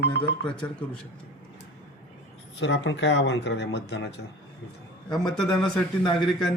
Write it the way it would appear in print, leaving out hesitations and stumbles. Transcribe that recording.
उमेदवार प्रचार करू शकतो. सर, आपण काय आवाहन कराल या मतदानाच्या? या मतदानासाठी नागरिकांनी.